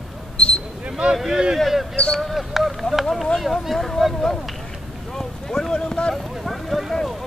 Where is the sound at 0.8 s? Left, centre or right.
Right.